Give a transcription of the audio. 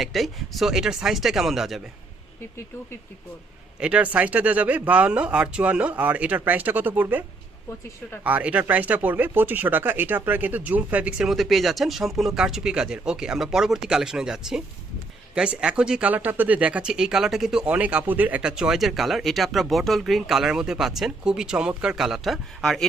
একটাই। সো এটার সাইজটা কেমন দেওয়া যাবে? 52, 54। এটার সাইজটা দেওয়া যাবে 52 আর 54। আর এটার প্রাইসটা কত পড়বে? 2500 টাকা। আর এটার প্রাইসটা পড়বে 2500 টাকা। এটা আপনারা কিন্তু জুম ফ্যাব্রিক্সের মধ্যে পেয়ে যাচ্ছেন, সম্পূর্ণ কারচুপি কাজের। ওকে, আমরা পরবর্তী কালেকশনে যাচ্ছি। গাইস, এখন যে কালারটা আপনাদের দেখাচ্ছি, এই কালারটা কিন্তু অনেক আপুদের একটা চয়েসের কালার। এটা আপনারা বটল গ্রিন কালারের মধ্যে পাচ্ছেন, খুবই চমৎকার কালারটা। আর